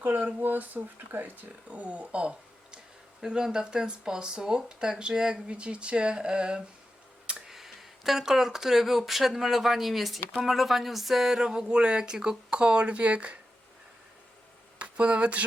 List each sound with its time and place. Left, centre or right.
0.0 s speech: right
14.8 s speech: centre